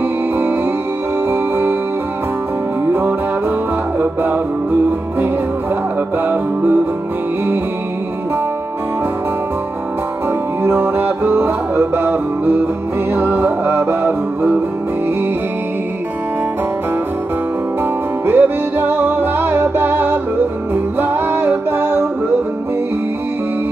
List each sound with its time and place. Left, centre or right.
1.3 s music: right
2.9 s music: right
6.2 s music: right
10.6 s music: right
18.2 s music: right